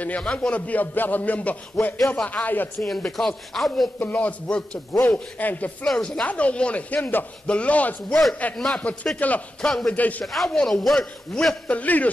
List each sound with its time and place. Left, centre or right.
0.0 s a man's voice: centre
2.0 s a man's voice: centre
2.2 s a man's voice: left
3.1 s a man's voice: centre
4.0 s a man's voice: left
5.9 s a man's voice: centre
8.5 s a man's voice: centre
8.8 s a man's voice: centre
9.9 s a man's voice: centre
10.2 s a man's voice: centre
11.7 s a man's voice: centre